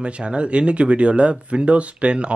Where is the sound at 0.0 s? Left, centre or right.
Right.